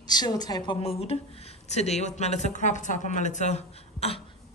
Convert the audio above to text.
Chill type of mood today with my little crop top and my little.